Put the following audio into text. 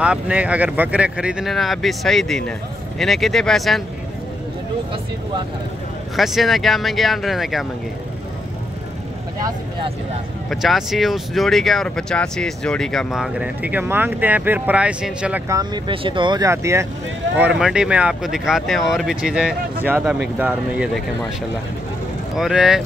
आपने अगर बकरे खरीदने ना, अभी सही दिन है। इन्हें कितने पैसे हैं? खस्से ना क्या महंगे, आंड्रे ना क्या महंगे? 85 उस जोड़ी का और 85 इस जोड़ी का मांग रहे हैं। ठीक है, मांगते हैं, फिर प्राइस इंशाल्लाह कमी पेशी तो हो जाती है। और मंडी में आपको दिखाते हैं और भी चीज़ें ज़्यादा मिकदार में। ये देखें माशाल्लाह। और।